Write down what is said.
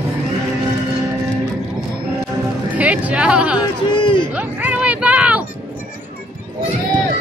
Good job. Look, right away, ball!